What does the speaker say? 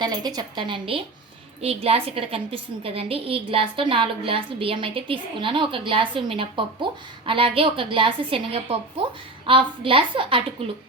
అయితే చెప్తానండి. ఈ గ్లాస్ ఇక్కడ కనిపిస్తుంది కదండి, ఈ గ్లాస్తో 4 గ్లాసులు బియ్యం అయితే తీసుకున్నాను. ఒక గ్లాసు మినప్పప్పు, అలాగే ఒక గ్లాసు శనగపప్పు, హాఫ్ గ్లాసు అటుకులు.